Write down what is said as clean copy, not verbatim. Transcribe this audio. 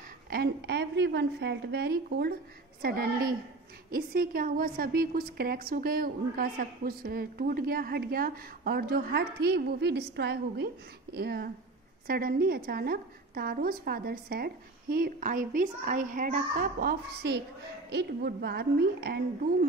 And everyone felt very cold suddenly. इससे क्या हुआ, सभी कुछ क्रैक्स हो गए, उनका सब कुछ टूट गया, हट गया और जो हट थी वो भी डिस्ट्रॉय हो गई। सडनली अचानक। Taro's father said, I wish I had a cup of sake, it would warm me and do.